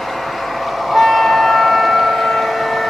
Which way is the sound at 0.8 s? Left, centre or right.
Centre.